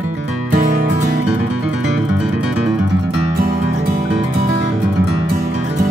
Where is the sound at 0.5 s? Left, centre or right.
Right.